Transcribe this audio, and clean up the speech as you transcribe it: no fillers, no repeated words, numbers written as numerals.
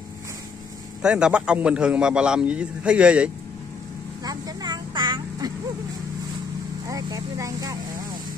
Thấy người ta bắt ong bình thường mà bà làm gì thấy ghê vậy? Làm cho nó an toàn. Ê, kẹp vô đây cái.